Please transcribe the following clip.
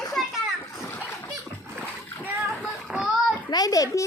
ได้เด็ดที่